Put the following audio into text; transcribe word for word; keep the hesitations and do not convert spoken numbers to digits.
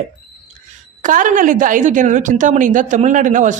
ಕಾರಿನಲ್ಲಿದ್ದ ಐದು ಜನರು ಚಿಂತಾಮಣಿಯಿಂದ ತಮಿಳುನಾಡಿನ.